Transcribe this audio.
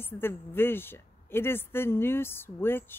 The vision. It is the new switch.